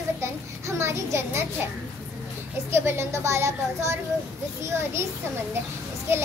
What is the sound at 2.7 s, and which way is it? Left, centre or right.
A child's voice, right.